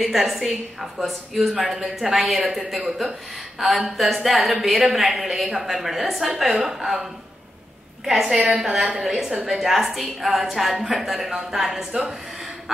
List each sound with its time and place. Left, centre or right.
0.0 s a woman's voice: centre